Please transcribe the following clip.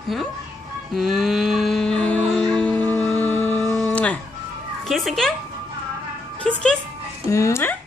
Kiss again. Kiss, kiss.